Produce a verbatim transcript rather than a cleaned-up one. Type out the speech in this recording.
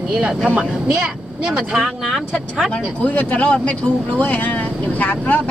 นี้แหละทำไมเนี่ยเนี่ยมันทางน้ำชัดๆเนี่ย มันคุยกันตลอดไม่ถูกเลยเว้ยฮะเดี๋ยวถามรอบ